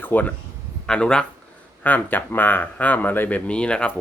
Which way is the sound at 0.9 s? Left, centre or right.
Centre.